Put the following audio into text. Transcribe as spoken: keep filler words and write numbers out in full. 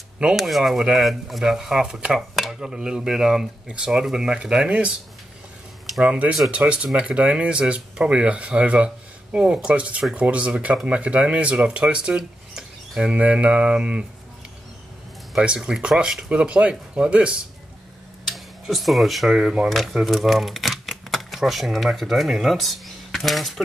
Normally I would add about half a cup, but I got a little bit um, excited with macadamias. Um, these are toasted macadamias. There's probably a, over oh, close to three quarters of a cup of macadamias that I've toasted and then um, basically crushed with a plate like this. Just thought I'd show you my method of um, crushing the macadamia nuts. Uh, it's pretty